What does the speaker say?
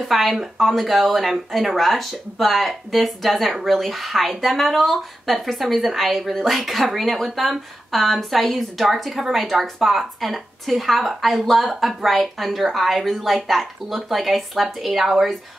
If I'm on the go and I'm in a rush, but this doesn't really hide them at all. But for some reason I really like covering it with them. So I use dark to cover my dark spots, and I love a bright under eye. I really like that looked like I slept 8 hours.